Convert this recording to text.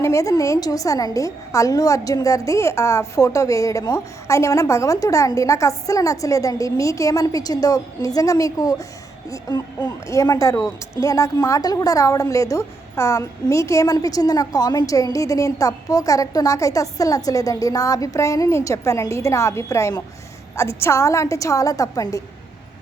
దాని మీద నేను చూశానండి అల్లు అర్జున్ గారిది ఫోటో వేయడము. ఆయన ఏమైనా భగవంతుడా అండి? నాకు అస్సలు నచ్చలేదండి. మీకేమనిపించిందో నిజంగా మీకు ఏమంటారు, నాకు మాటలు కూడా రావడం లేదు. మీకేమనిపించిందో నాకు కామెంట్ చేయండి. ఇది నేను తప్పో కరెక్టో నాకైతే అస్సలు నచ్చలేదండి. నా అభిప్రాయాన్ని నేను చెప్పానండి, ఇది నా అభిప్రాయము. అది చాలా అంటే చాలా తప్పండి.